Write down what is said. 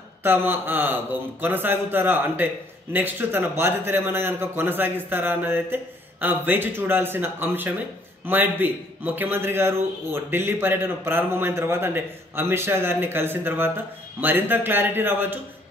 తమ కొనసాగుతారా, అంటే నెక్స్ట్ తన బాధ్యతలు ఏమైనా కనుక కొనసాగిస్తారా అన్నది అయితే వేచి చూడాల్సిన అంశమే. మైట్ బి ముఖ్యమంత్రి గారు ఢిల్లీ పర్యటన ప్రారంభమైన తర్వాత, అంటే అమిత్ షా గారిని కలిసిన తర్వాత మరింత క్లారిటీ రావచ్చు.